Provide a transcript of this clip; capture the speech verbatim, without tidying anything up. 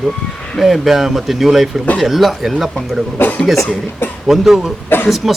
ಮತ್ತು new life ಇರ್ಬೋದು, ಎಲ್ಲ ಎಲ್ಲ ಪಂಗಡಗಳು ಒಟ್ಟಿಗೆ ಸೇರಿ ಒಂದು ಕ್ರಿಸ್ಮಸ್.